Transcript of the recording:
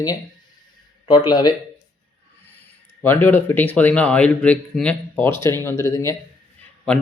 டோட்டலாகவே. வண்டியோட ஃபிட்டிங்ஸ் பார்த்தீங்கன்னா ஆயில் பிரேக்குங்க, பவர் ஸ்டேரிங் வந்துடுதுங்க.